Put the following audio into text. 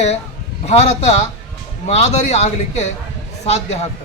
ಭಾರತ ಮಾದರಿ ಆಗಲಿಕ್ಕೆ ಸಾಧ್ಯ ಆಗ್ತದೆ.